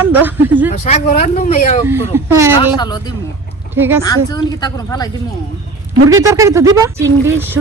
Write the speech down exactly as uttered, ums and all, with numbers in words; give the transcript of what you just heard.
শাক রান্ধুম ইয়া করুম। হ্যাঁ। শালো দিমু। ঠিক আছে। আনছুন কিতা করুম, ফালাই দিমু। মুরগির তরকারি তো দিবা। চিংড়ি।